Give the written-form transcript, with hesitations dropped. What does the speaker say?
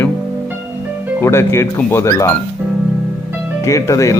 கூட கேட்கும் போதெல்லாம் கேட்டதை.